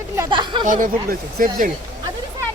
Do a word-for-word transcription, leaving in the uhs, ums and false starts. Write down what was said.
ആ, ഫുഡ് കഴിച്ചു. Safe journey. അതൊരു.